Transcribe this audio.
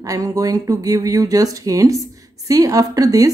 I am going to give you just hints. See, after this.